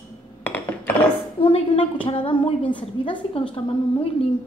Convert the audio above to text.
Es una y una cucharada muy bien servidas y con nuestra mano muy limpia.